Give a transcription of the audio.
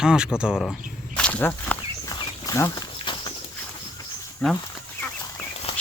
সাহস কত বড়! যা, নাম নাম।